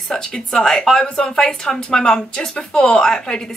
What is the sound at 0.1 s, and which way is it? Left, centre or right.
Speech, centre.